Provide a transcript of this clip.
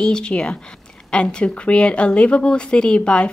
Each year, and to create a livable city by